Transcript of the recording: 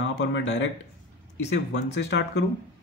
यहाँ पर मैं डायरेक्ट इसे 1 से स्टार्ट करूँ।